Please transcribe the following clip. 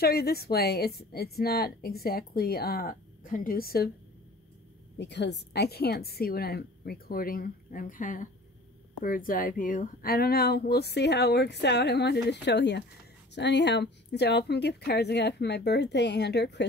Show you this way. It's not exactly conducive because I can't see what I'm recording. I'm kind of bird's eye view. I don't know. We'll see how it works out. I wanted to show you. So anyhow, these are all from gift cards I got for my birthday and or Christmas.